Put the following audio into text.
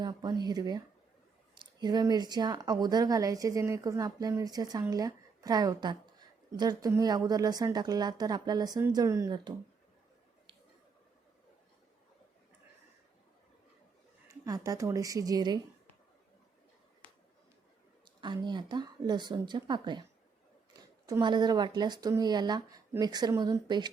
आपण हिरव्या हिरव्या मिरच्या अगोदर घालायच्या, जेणेकरून आपल्या मिरच्या चांगल्या फ्राय होतात. जर तुम्ही अगोदर लसण टाकला तर आपला लसण जळून जातो. आता थोडीशी जिरे आणि आता लसूणच्या पाकळ्या. तुम्हाला जर वाटल्यास तुम्ही याला मिक्सरमधून पेस्ट.